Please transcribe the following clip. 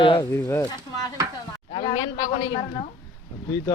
আমি মেন পাগল। তুই তো।